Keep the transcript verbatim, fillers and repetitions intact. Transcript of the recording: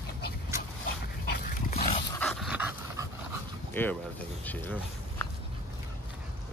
Everybody taking shit, huh?